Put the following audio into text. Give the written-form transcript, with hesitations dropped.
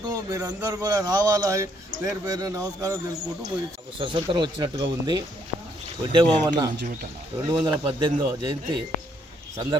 మీరందరూ కూడా రావాలని పేరు పేరు నమస్కారం తెలుపుకుంటూ స్వతంత్రం వచ్చినట్టుగా ఉంది. వడ్డే ఓబన్న 218వ జయంతి సందర్భంగా.